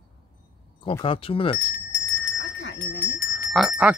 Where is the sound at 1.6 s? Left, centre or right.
Left.